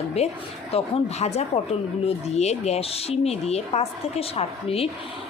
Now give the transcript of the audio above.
লাগবে, তখন ভাজা পটলগুলো দিয়ে গ্যাস সিমে দিয়ে 5 থেকে 7 মিনিট।